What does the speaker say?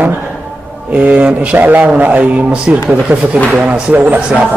Insha Allahuna ay masiirkooda ka fekeri doonaan sida ugu dhaqsiyaha.